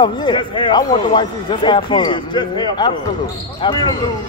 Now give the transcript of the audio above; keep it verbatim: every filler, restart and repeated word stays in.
Yeah. Just have I want the white team just have fun. Kids, just have fun. Absolutely. Absolutely.